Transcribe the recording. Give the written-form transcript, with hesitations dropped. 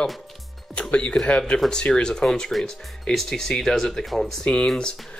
But you could have different series of home screens. HTC does it, they call them scenes.